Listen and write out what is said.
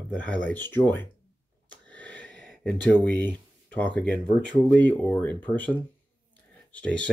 that highlights joy. Until we talk again virtually or in person, stay safe.